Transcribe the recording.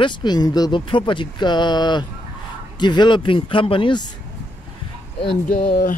Rescuing the property developing companies, and.